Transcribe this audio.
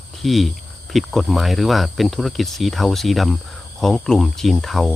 ที่ผิดกฎหมายหรือว่าเป็นธุรกิจสีเทาสีดำของกลุ่มจีนเทา